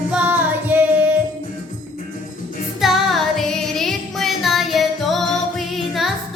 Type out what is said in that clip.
Старий рік минає, новий наступає.